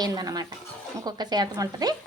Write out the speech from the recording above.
అయిందనమాట. ఇంకొక శాతం ఉంటుంది.